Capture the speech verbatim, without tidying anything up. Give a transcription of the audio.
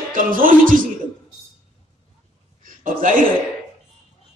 कमजोर ही चीज निकलती है। अब जाहिर है।